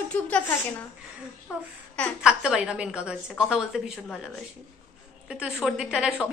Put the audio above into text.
চুপচাপ থাকে না। হ্যাঁ, থাকতে পারি না, মেন কথা হচ্ছে কথা বলতে ভীষণ ভালোবাসি, কিন্তু সর্দির টানে সবই।